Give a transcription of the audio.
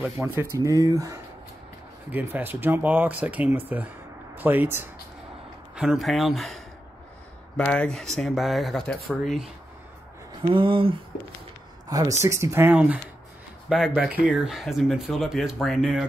Like 150 new. Again, Fastur jump box that came with the plates. 100 pound bag, sandbag. I got that free. I have a 60 pound bag back here. Hasn't been filled up yet. It's brand new. I